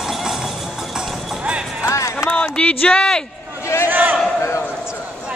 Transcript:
Come on, DJ!